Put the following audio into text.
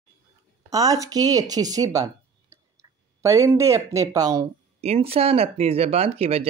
आज की अच्छी सी बात, परिंदे अपने पाँव, इंसान अपनी ज़बान की वजह।